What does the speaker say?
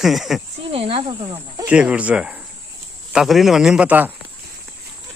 চিনে না তো বাবা। কে করছে? তাড়াতাড়ি নেবা নিম পাতা।